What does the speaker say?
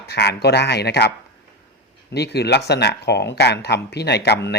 ฐานก็ได้นะครับ นี่คือลักษณะของการทำพินัยกรรมใน